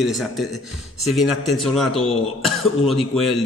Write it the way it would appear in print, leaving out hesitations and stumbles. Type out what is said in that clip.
Se viene attenzionato uno di quelli.